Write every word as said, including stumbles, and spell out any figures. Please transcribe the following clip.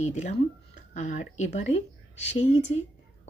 দিয়ে দিলাম। আর এবারে সেই যে।